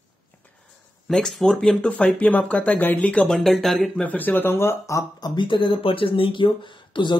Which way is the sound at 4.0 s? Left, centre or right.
Left.